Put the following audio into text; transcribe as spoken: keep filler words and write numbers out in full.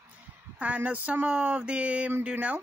And some of them do know.